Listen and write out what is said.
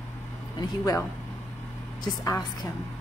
And he will. Just ask him.